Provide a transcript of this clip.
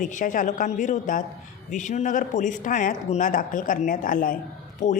रिक्षाचालकांविरोधात Vishnunagar police ठाण्यात गुन्हा दाखल करण्यात आला आहे. पोलीस.